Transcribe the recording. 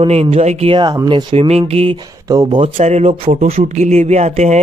ने एंजॉय किया, हमने स्विमिंग की। तो बहुत सारे लोग फोटोशूट के लिए भी आते हैं।